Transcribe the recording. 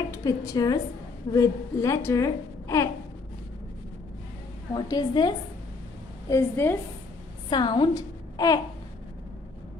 Pictures with letter A. What is this? Is this sound A?